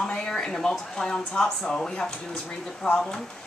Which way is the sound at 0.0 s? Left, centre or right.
Centre.